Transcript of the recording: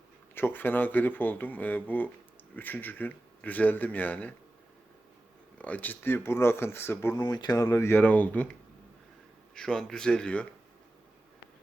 Çok fena grip oldum. Bu üçüncü gün düzeldim yani. Ciddi burun akıntısı, burnumun kenarları yara oldu. Şu an düzeliyor.